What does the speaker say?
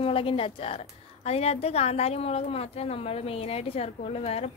മുളകിന്റെ അച്ചാർ. അതിനകത്ത് കാന്താരി മുളക് മാത്രമേ നമ്മൾ മെയിനായിട്ട് ചേർക്കുകയുള്ളൂ. വേറെ